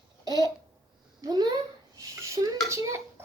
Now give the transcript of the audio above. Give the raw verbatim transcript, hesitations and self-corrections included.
E, bunu şunun içine.